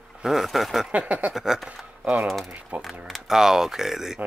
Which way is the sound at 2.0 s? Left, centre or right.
Right.